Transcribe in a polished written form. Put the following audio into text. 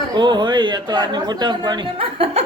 ઓ હોય, આ તો આને મોટામાં પાણી.